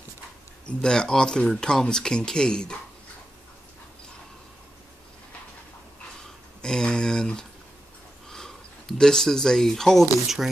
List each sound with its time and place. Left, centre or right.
0.7 s speech: centre
6.6 s speech: centre